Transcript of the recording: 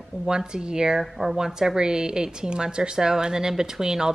Once a year or once every 18 months or so, and then in between I'll